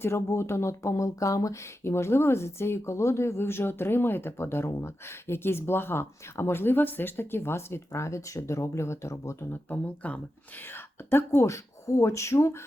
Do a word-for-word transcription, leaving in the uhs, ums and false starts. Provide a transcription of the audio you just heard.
Роботу над помилками, і, можливо, за цією колодою ви вже отримаєте подарунок, якісь блага, а можливо, все ж таки вас відправять ще дороблювати роботу над помилками. Також хочу.